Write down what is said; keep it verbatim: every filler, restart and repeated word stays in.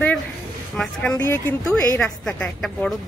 মাঝখান দিয়ে কিন্তু এই রাস্তাটা একটা বড়।